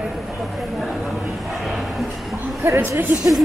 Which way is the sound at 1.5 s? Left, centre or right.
Centre.